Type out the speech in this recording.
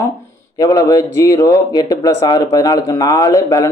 எவ்வளவு? 0. 8 plus 6 14க்கு 4, balance.